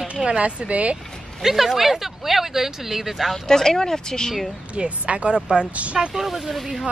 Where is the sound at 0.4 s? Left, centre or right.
Right.